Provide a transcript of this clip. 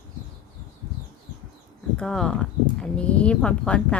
แล้วก็อันนี้พรพร